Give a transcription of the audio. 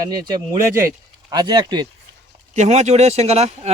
आणि याच्या मुळ्या ज्या आहेत आज ॲक्टिव्ह आहेत, तेव्हा जेवढे शेंगाला.